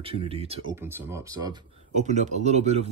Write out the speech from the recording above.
Opportunity to open some up. So I've opened up a little bit of